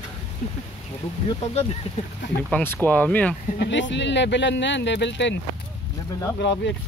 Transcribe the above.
Madugyot agad. Yung pang squammy ah. At least levelan na yan, level 10. Level up. Grabe.